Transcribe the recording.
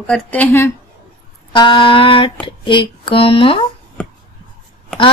करते हैं। 8 एकम।